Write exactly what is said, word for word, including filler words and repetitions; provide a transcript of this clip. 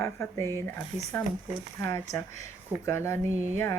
คเตนะอภิสัมพุทธาจักขุกรณียา